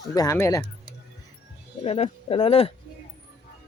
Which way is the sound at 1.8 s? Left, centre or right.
Left.